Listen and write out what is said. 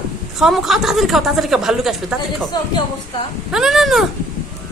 খাও আম্মু, খাও, তাড়াতাড়ি খাও, তাড়াতাড়ি খাও, ভাল্লুক আসবে, তাড়াতাড়ি খাও। কি অবস্থা? না না না না।